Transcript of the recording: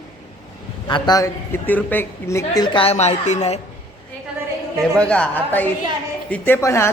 आता किती रुपये निघतील काय माहिती नाही. हे बघा, आता इथे पण.